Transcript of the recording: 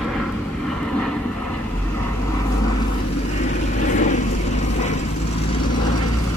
(no speech)